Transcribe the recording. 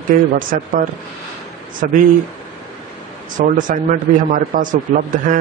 के व्हाट्सएप पर सभी सोल्ड असाइनमेंट भी हमारे पास उपलब्ध हैं।